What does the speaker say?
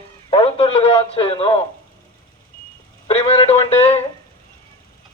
పవిత్రులుగా చేయును. ప్రియమైనటువంటి.